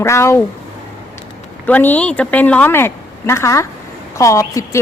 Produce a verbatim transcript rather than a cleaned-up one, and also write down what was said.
เรา ตัวนี้จะเป็นล้อแม็กนะคะ ขอบ สิบเจ็ด